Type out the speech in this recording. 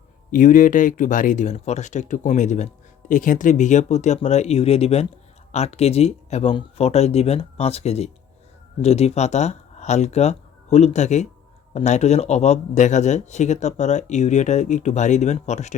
ইউরিয়াটা একটু বাড়িয়ে দিবেন, পটাশটা একটু কমিয়ে দিবেন। এক্ষেত্রে বিঘা প্রতি আপনারা ইউরিয়া দিবেন 8 কেজি এবং পটাশ দিবেন 5 কেজি। যদি পাতা হালকা হলুদ থাকে বা নাইট্রোজেন অভাব দেখা যায়, সেক্ষেত্রে আপনারা ইউরিয়াটা একটু বাড়িয়ে দিবেন, পটাশটা।